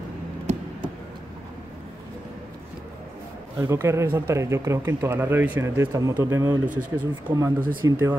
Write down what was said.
Algo que resaltaré, yo creo que en todas las revisiones de estas motos BMW es que sus comandos se siente